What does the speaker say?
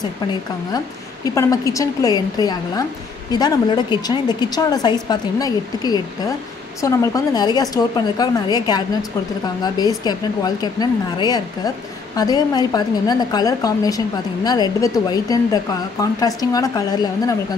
Set பண்ணியிருக்காங்க. இப்போ நம்ம கிச்சனுக்குள்ளே என்ட்ரி ஆகலாம். இதான் நம்மளோட கிச்சன். இந்த கிச்சனோட சைஸ் பார்த்தீங்கன்னா 8க்கு 8. ஸோ நம்மளுக்கு வந்து நிறையா ஸ்டோர் பண்ணுறதுக்காக நிறைய கேபினட்ஸ் கொடுத்துருக்காங்க. பேஸ் கேபினட், வால் கேபினட் நிறையா இருக்குது. அதே மாதிரி பார்த்திங்க அப்படின்னா அந்த கலர் காம்பினேஷன் பார்த்திங்கன்னா ரெட் வித் ஒயிட்டுன்ற கான்ட்ராஸ்டிங்கான கலரில் வந்து நம்மளுக்கு.